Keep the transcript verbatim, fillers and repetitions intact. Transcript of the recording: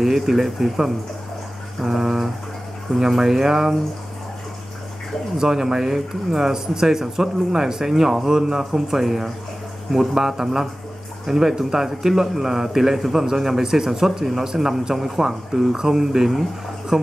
Tỷ lệ phế phẩm à, của nhà máy à, do nhà máy à, C sản xuất lúc này sẽ nhỏ hơn không phẩy một ba tám lăm. Như vậy chúng ta sẽ kết luận là tỷ lệ phế phẩm do nhà máy C sản xuất thì nó sẽ nằm trong cái khoảng từ không đến không.